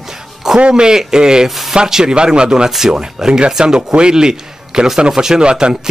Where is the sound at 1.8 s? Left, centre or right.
Centre.